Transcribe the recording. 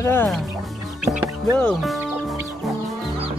Tara. Go.